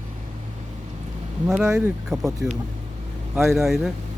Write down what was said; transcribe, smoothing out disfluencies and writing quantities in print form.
Bunları ayrı kapatıyorum. Ayrı ayrı.